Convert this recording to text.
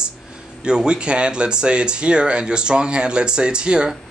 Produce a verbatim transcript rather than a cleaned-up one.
Your weak hand, let's say it's here, and your strong hand, let's say it's here.